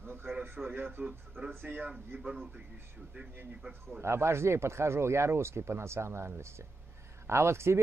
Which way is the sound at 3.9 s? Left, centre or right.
Right.